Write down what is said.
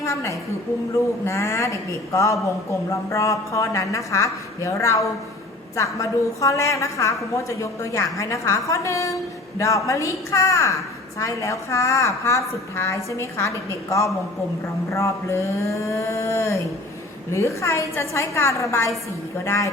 ภาพไหนคืออุ้มลูกนะ เด็กๆก็วงกลมล้อมรอบข้อนั้นนะคะ เดี๋ยวเรา จะมาดูข้อแรกนะคะคุณโมจะยกตัวอย่างให้นะคะ ข้อหนึ่งดอกมะลิค่ะ ใช่แล้วค่ะ ภาพสุดท้ายใช่ไหมคะ เด็กๆก็วงกลมล้อมรอบเลย หรือใครจะใช้การระบายสีก็ได้